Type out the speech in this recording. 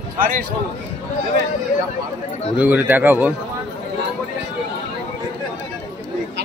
ঘুরে ঘুরে দেখাবো।